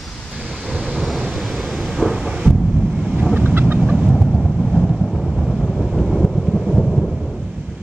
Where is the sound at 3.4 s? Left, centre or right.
Right.